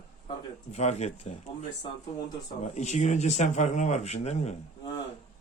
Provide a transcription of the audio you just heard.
Fark etti. Fark etti. 15 santim, 14 santim. Bak, 2 gün önce sen farkına varmışsın değil mi? Ha.